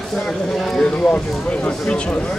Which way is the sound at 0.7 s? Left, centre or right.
Centre.